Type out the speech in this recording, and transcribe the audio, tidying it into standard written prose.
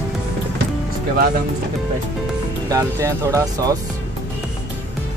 इसके बाद हम इसके डालते हैं थोड़ा सॉस।